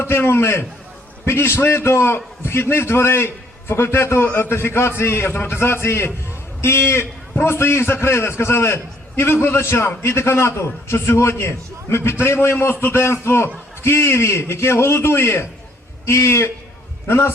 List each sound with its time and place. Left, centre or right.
0.0 s a man's voice: left